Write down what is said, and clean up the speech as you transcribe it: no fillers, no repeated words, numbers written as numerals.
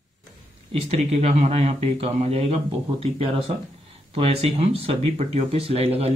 इस तरीके का हमारा यहाँ पे काम आ जाएगा, बहुत ही प्यारा सा। तो ऐसे ही हम सभी पट्टियों पे सिलाई लगा।